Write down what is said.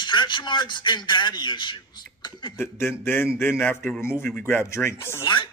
Stretch marks and daddy issues. Then after the movie, we grab drinks. What?